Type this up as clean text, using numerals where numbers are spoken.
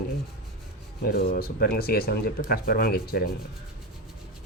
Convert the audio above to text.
మీరు శుభ్రంగా చేసామని చెప్పి కస్టమర్ మనకి ఇచ్చారండి.